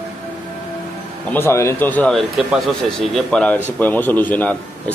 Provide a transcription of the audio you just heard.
Vamos a ver entonces a ver qué paso se sigue para ver si podemos solucionar.